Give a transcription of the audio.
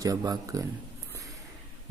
Jabakeun.